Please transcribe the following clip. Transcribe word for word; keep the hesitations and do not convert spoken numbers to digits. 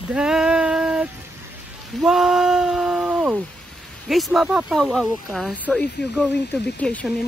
That! Wow! Guys, mapapawaw ka. So if you're going to vacation in